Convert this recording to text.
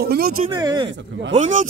어느 주민 어느.